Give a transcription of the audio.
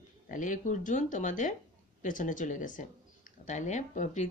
তাহলে 21 জুন তোমাদের পেছনে চলে গেছে। তাহলে।